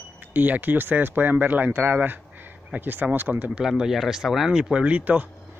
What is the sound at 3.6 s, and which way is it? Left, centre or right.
Speech, centre.